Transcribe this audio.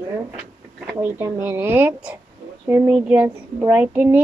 Wait a minute. Let me just brighten it.